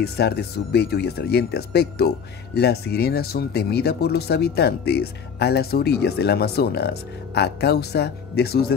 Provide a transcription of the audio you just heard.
Pesar de su bello y atrayente aspecto, las sirenas son temidas por los habitantes a las orillas del Amazonas a causa de sus